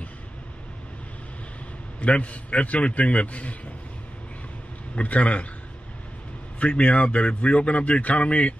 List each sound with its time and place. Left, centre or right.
2.0 s a man's voice: left
4.9 s a man's voice: left
6.6 s a man's voice: left